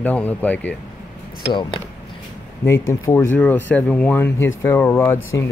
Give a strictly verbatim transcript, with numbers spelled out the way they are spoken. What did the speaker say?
Don't look like it. So Nathan four zero seven one, his ferro rod seemed